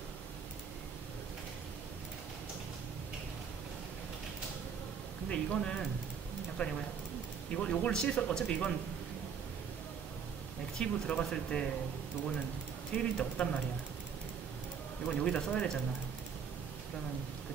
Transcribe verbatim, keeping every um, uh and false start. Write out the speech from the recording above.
근데 이거는 약간 이거 이거 요걸 C에서 어차피 이건 active 들어갔을 때 요거는 Tailwind 없단 말이야. 이건 여기다 써야 되잖아. 그러면 그.